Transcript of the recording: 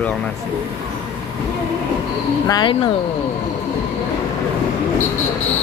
Ruang nasi. Nah, ini.